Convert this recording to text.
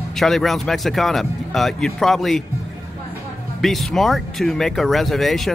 Charlie Brown's Mexicana. You'd probably be smart to make a reservation.